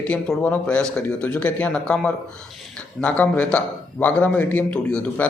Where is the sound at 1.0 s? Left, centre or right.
Left.